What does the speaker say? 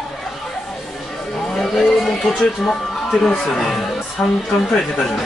あれも途中止まってるんですよね。3巻くらい出たじゃない。